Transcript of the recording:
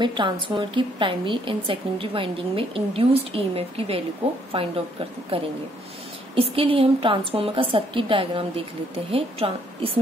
Transformer की primary and secondary winding में induced EMF की वैल्यू को फाइंड आउट करेंगे। इसके लिए हम ट्रांसफार्मर का सर्किट डायग्राम देख लेते हैं। इसमें।